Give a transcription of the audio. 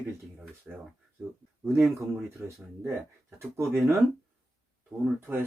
빌딩이라고 했어요. 그래서 은행 건물이 들어있었는데, 자, 두꺼비는 돈을